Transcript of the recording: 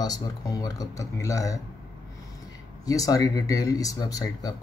Class work, homework अब तक मिला है, ये सारी डिटेल इस वेबसाइट पे आपको।